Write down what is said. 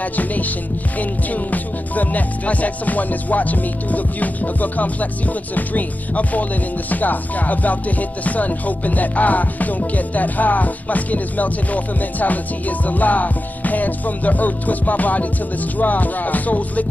Imagination into the next. I sense someone is watching me through the view of a complex sequence of dream. I'm falling in the sky, about to hit the sun, hoping that I don't get that high. My skin is melting off and mentality is a lie. Hands from the earth twist my body till it's dry. Of souls liquid.